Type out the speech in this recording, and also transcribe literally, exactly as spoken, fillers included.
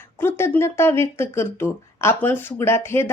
कृतज्ञता व्यक्त करतो. आपण सुगडात हे.